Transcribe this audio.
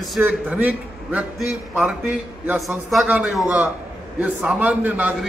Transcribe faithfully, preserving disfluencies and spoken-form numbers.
इससे एक धनिक व्यक्ति, पार्टी या संस्था का नहीं होगा, ये सामान्य नागरिक।